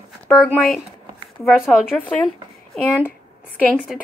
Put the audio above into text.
Bergmite, Reverse Holo Drifloon, and Skanks.